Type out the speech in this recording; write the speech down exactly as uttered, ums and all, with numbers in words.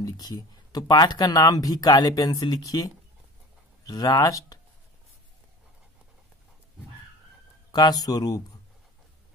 लिखिए। तो पाठ का नाम भी काले पेन से लिखिए, राष्ट्र का स्वरूप।